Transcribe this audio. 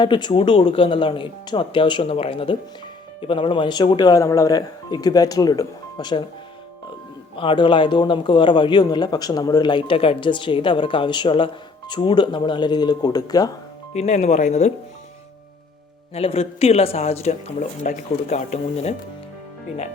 ചൂട് കൊടുക്കുക എന്നുള്ളതാണ് ഏറ്റവും അത്യാവശ്യം എന്ന് പറയുന്നത്. ഇപ്പോൾ നമ്മൾ മനുഷ്യക്കുട്ടികളെ നമ്മളവരെ ഇൻക്യുബേറ്ററിലിടും. പക്ഷേ ആടുകളായതുകൊണ്ട് നമുക്ക് വേറെ വഴിയൊന്നുമില്ല. പക്ഷെ നമ്മളൊരു ലൈറ്റൊക്കെ അഡ്ജസ്റ്റ് ചെയ്ത് അവർക്ക് ആവശ്യമുള്ള ചൂട് നമ്മൾ നല്ല രീതിയിൽ കൊടുക്കുക. പിന്നെ എന്ന് പറയുന്നത് നല്ല വൃത്തിയുള്ള സാഹചര്യം നമ്മൾ ഉണ്ടാക്കി കൊടുക്കുക ആട്ടുംകുഞ്ഞിന്. പിന്നെ